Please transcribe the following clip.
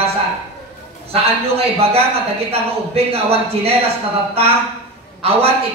Saanyo nga ibaga nga dagita nga ubbing nga awan tsinelas na tatta, awan.